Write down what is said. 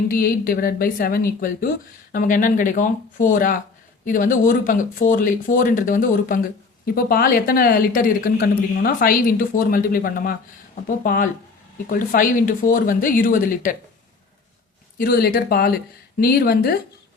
28 divided by 7 equal to நமக்கு என்னன்னு கிடைக்கும்? ஃபோரா? இது வந்து ஒரு பங்கு. ஃபோர்ன்றது வந்து ஒரு பங்கு. இப்போ பால் எத்தனை லிட்டர் இருக்குன்னு கண்டுபிடிக்கணும்னா 5 இன்ட்டு 4 மல்டிப்ளை பண்ணோமா? அப்போ பால் equal to 5 into 4 வந்து 20 லிட்டர். 20 லிட்டர் பால். நீர் வந்து